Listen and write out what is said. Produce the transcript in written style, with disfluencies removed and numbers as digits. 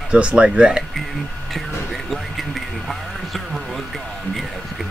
Just like that. Like in the entire server was gone, yes.